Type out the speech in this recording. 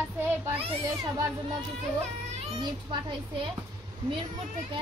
আছে, এই পার্সেলে সবার জন্য কিছু গিফট পাঠাইছে মিরপুর থেকে।